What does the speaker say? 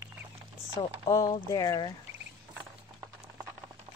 So all their